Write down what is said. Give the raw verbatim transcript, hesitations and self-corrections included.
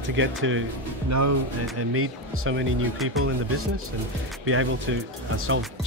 To get to know and, and meet so many new people in the business and be able to uh, solve.